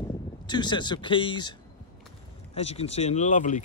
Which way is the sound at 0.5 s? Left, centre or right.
Centre.